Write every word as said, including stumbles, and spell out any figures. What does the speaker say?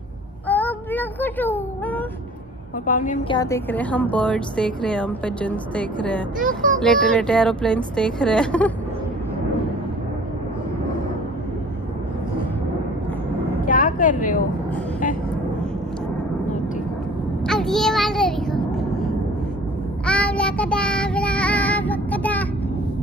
और पावनी हम क्या देख रहे हैं? हम बर्ड्स देख रहे हैं, हम पिजन्स देख रहे हैं, लेटे लेटे एरोप्लेन्स देख रहे हैं। क्या कर रहे हो? अब ये वाला देखो।